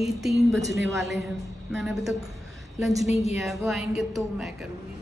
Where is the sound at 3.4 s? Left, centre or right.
Centre.